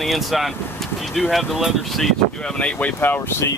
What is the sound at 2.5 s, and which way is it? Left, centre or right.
Speech, centre.